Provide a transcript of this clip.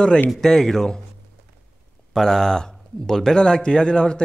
Reintegro para volver a las actividades de la